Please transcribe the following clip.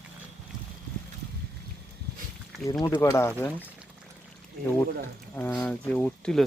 এর মধ্যে কটা আছে জানিস? যে উঠছিল।